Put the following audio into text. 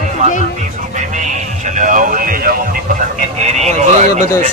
જે બધો.